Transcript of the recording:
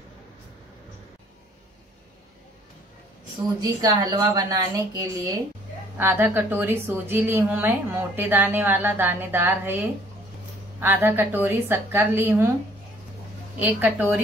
सूजी का हलवा बनाने के लिए आधा कटोरी सूजी ली हूँ मैं, मोटे दाने वाला दानेदार है ये। आधा कटोरी शक्कर ली हूँ, एक कटोरी।